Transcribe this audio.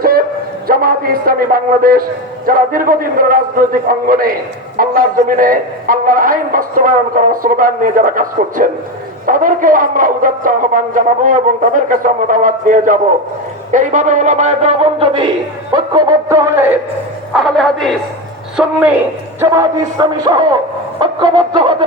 জামায়াতে ইসলামী বাংলাদেশ, যারা দীর্ঘদিন ধরে রাজনৈতিক অঙ্গনে আল্লাহর জমিনে আল্লাহর আইন বাস্তবায়ন করার স্লোগান নিয়ে যারা কাজ করছেন, তাদেরকেও আমরা উদাত্ত আহ্বান জানাবো এবং তাদের কাছে আমরা দাওয়াত নিয়ে যাব। এইভাবে ওলামায়ে দেওবন্দ যদি ঐক্যবদ্ধ হয়ে আহলে হাদিস, সুন্নি, জামায়াত ইসলামী সহ ঐক্যবদ্ধ হতে।